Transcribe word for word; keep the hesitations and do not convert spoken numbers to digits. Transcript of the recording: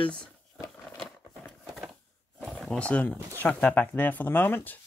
Awesome. Chuck that back there for the moment.